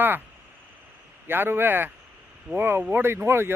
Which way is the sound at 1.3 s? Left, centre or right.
Right.